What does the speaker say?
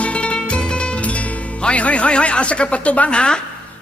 Hoy, hoy, hoy, hoy, asa ka patubang ha?